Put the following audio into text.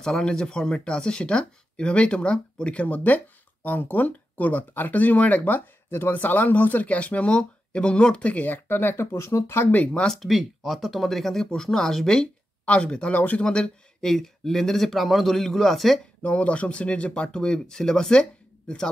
চালানের যে ফরম্যাটটা আছে সেটা এভাবেই তোমরা পরীক্ষার মধ্যে অঙ্কন করবা। আরেকটা জিনিস মনে রাখবা যে তোমাদের চালান, voucher, cash memo এবং নোট থেকে একটা না একটা প্রশ্ন থাকবেই, মাস্ট বি, অর্থাৎ তোমাদের এখান থেকে প্রশ্ন আসবেই আসবে। তাহলে অবশ্যই তোমাদের এই লেনদেনের যে প্রামাণ্য দলিলগুলো আছে নবম দশম শ্রেণীর যে পাঠ্য বই সিলেবাসে।